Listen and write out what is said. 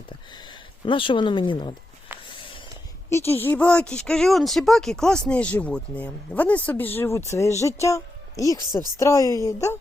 На що воно мені надо? І ті собаки, скажи, он собаки класні животные. Вони собі живуть своє життя, їх все встраює, да?